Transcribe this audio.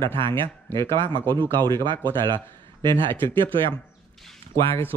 Đặt hàng nhé. Nếu các bác mà có nhu cầu thì các bác có thể là liên hệ trực tiếp cho em qua cái số.